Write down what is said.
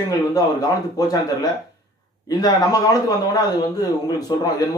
விஷயங்கள் வந்து அவர் கவனத்துக்கு போச்சான்னு தெரியல. இந்த நம்ம கவனத்துக்கு வந்தோம்னா அது வந்து உங்களுக்கு சொல்றோம். இதன்.